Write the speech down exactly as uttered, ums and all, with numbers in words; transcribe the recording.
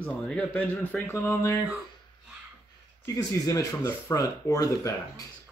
Who's on there? You got Benjamin Franklin on there. You can see his image from the front or the back.